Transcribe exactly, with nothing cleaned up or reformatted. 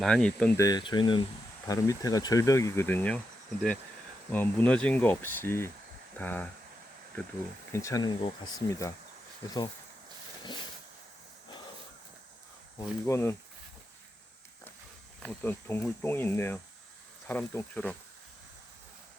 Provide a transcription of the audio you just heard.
많이 있던데 저희는 바로 밑에가 절벽이거든요. 근데 어, 무너진 거 없이 다 그래도 괜찮은 것 같습니다. 그래서 어, 이거는 어떤 동물 똥이 있네요. 사람 똥처럼.